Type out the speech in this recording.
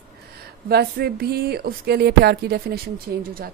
वैसे भी उसके लिए प्यार की डेफिनेशन चेंज हो जाती।